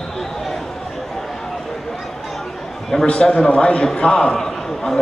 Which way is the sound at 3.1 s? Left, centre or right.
Centre.